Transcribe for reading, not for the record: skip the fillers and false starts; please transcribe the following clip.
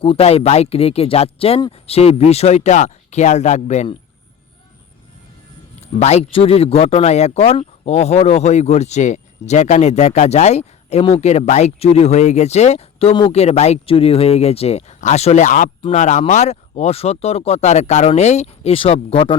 কোথায় বাইক রেখে যাচ্ছেন সেই বিষয়টা খেয়াল রাখবেন। বাইক চুরির ঘটনা এখন অহরহই ঘটছে, যেখানে দেখা যায় এমুকের বাইক চুরি হয়ে গেছে, তমুকের বাইক চুরি হয়ে গেছে। আসলে আপনার আমার অসতর্কতার কারণেই এসব ঘটনা।